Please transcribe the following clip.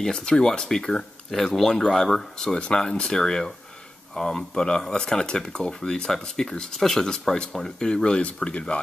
It's a 3-watt speaker. It has one driver, so it's not in stereo. But that's kind of typical for these type of speakers, especially at this price point. It really is a pretty good value.